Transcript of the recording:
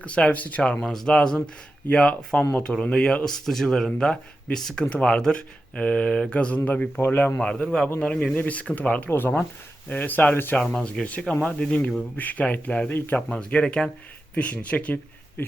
Servisi çağırmanız lazım. Ya fan motorunda ya ısıtıcılarında bir sıkıntı vardır. Gazında bir problem vardır veya bunların birinde bir sıkıntı vardır. O zaman servis çağırmanız gerekecek. Ama dediğim gibi bu şikayetlerde ilk yapmanız gereken fişini çekip